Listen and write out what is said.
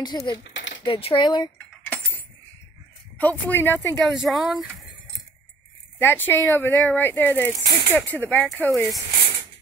Into the trailer. Hopefully nothing goes wrong. That chain over there, right there, that's hooked up to the backhoe is